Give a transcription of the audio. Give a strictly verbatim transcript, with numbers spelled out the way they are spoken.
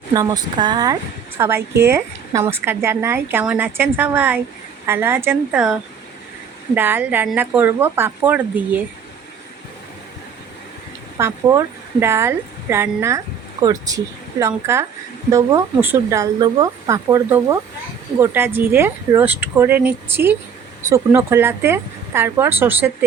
নমস্কার সবাইকে, নমস্কার জানাই। কেমন আছেন সবাই? ভালো আছেন তো? ডাল রান্না করব পাঁপড় দিয়ে। পাঁপড় ডাল রান্না করছি। লঙ্কা দেবো, মুসুর ডাল দেবো, পাঁপড় দেবো। গোটা জিরে রোস্ট করে নিচ্ছি শুকনো খোলাতে, তারপর সর্ষের তেল।